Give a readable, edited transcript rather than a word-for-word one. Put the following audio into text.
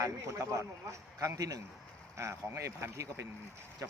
คนตาบอดครั้งที่หนึ่ง ของเอพันธ์ที่ก็เป็นเจ้า